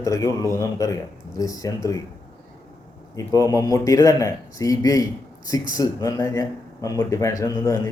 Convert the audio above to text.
എത്രയൊക്കെ ഉള്ളൂ എന്ന് നമുക്കറിയാം. ദൃശ്യം 3 ഇപ്പോൾ മമ്മൂട്ടിയുടെ തന്നെ CBI 6 എന്ന് പറഞ്ഞു കഴിഞ്ഞാൽ മമ്മൂട്ടി ഫാൻസിനൊന്നും.